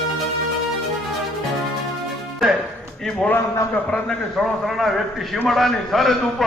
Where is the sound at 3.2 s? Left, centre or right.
Centre.